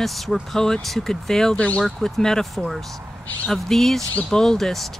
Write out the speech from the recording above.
Were poets who could veil their work with metaphors. Of these, the boldest